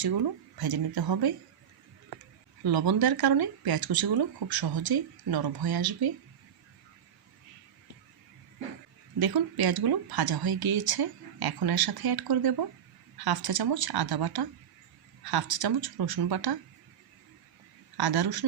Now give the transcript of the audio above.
কুচিগুলো ভেজে নিতে হবে। লবণ দেওয়ার কারণে পেঁয়াজ কুচিগুলো খুব সহজেই নরম হয়ে আসবে। দেখুন, পেঁয়াজগুলো ভাজা হয়ে গিয়েছে। এখন এর সাথে অ্যাড করে দেব হাফ চা চামচ আদা বাটা, হাফ চা চামচ রসুন বাটা। আদা রসুন।